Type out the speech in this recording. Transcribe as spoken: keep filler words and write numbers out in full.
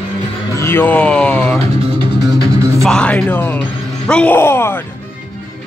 Your final reward!